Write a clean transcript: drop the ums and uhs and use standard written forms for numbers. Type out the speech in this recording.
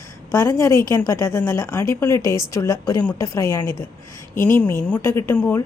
പറഞ്ഞറിയിക്കാൻ പറ്റാത്ത നല്ല അടിപൊളി ടേസ്റ്റുള്ള ഒരു മുട്ട ഫ്രൈ ആണിത്. ഇനി മീൻ മുട്ട കിട്ടുമ്പോൾ.